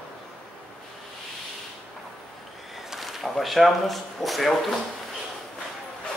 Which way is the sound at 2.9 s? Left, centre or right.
Centre.